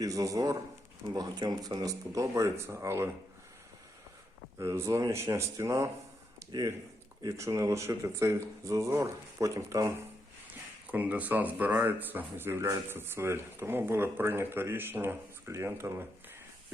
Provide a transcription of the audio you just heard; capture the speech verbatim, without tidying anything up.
Зазор, багатьом це не сподобається, але зовнішня стіна, і якщо не лишити цей зазор, потім там конденсат збирається, з'являється цвиль. Тому було прийнято рішення з клієнтами.